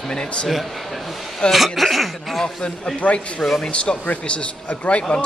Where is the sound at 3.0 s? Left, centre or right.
Left.